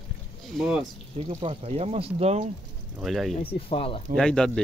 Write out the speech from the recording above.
Manso. Chega pra cá. E a mansidão. Olha aí. Aí se fala. E a idade dele?